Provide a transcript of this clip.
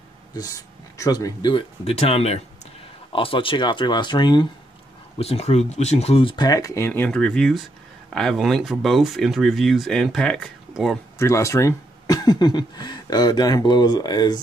Just trust me, do it. Good time there. Also, check out 3Live Stream, which includes Pack and M3 Reviews. I have a link for both M3 Reviews and Pack, or 3Live Stream, down here below as